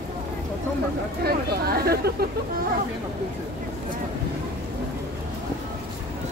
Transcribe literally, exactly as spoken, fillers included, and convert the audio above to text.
太可爱了。